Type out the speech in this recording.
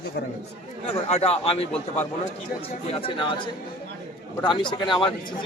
না, এটা আমি বলতে পারবো না কি পরিস্থিতি আছে না আছে, ওটা আমি সেখানে আমার।